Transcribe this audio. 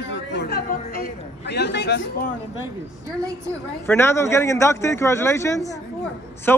He has the best barn in Vegas. You're late too, right? Fernando's getting inducted. Congratulations. So.